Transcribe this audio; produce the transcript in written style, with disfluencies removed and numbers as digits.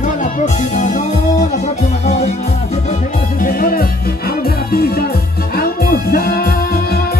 No, la próxima no, la próxima no va a haber nada. Así pues, señoras y señores, vamos a la pista, vamos a...